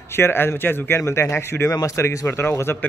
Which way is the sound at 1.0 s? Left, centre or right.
Left.